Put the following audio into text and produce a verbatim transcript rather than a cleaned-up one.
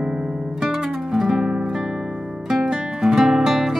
(no speech)